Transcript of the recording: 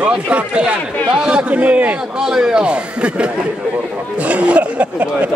Ottaa pienen. Täällä on kaljaa.